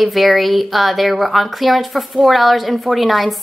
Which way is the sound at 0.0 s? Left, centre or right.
Centre.